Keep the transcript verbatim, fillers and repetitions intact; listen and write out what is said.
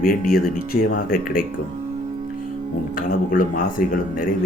வேண்டியது நிச்சயமாக கிடைக்கும். உன் கனவுகளும் ஆசைகளும் நிறைவே.